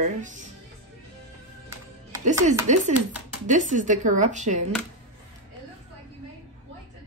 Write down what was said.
This is the corruption.